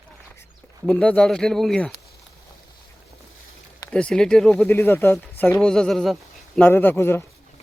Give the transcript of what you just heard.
बुंदा जाड असलेलं बघून घ्या. त्या सिलेक्टेड रोपं दिली जातात. सागर भाऊचा जरा जा नारळ दाखव जरा.